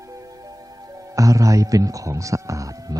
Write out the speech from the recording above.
อะไรเป็นของสะอาดไหม